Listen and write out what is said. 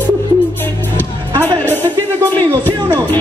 A ver, repetide comigo, sí ou non?